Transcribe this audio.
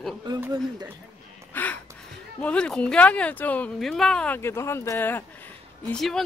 얼마 벌었는데? 뭐 솔직히 공개하기는 좀 민망하기도 한데 20원.